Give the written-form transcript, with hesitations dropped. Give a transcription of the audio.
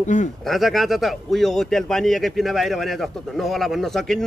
ढाँचा काँचा त उयो हो, तेल पानी एकै पिना बाहिर भने जस्तो त नहोला भन्न सकिन्न।